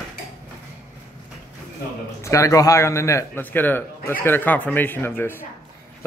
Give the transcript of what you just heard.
It's got to go high on the net. Let's get a confirmation of this.